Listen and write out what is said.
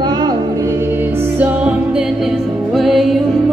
About it, something in the way you